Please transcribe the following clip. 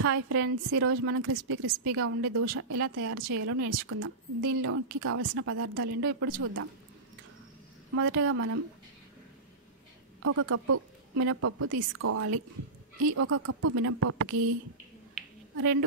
Hi friends, ఈరోజు మనం క్రిస్పీగా ఉండే దోశ ఎలా తయారు చేయాలో నేర్చుకుందాం. దీనిలోకి కావాల్సిన పదార్థాలు ఏంటో ఇప్పుడు చూద్దాం. మొదటగా మనం ఒక కప్పు మినప్పప్పు తీసుకోవాలి. ఈ ఒక కప్పు మినప్పప్పుకి 2